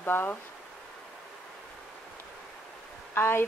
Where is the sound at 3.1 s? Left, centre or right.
Left.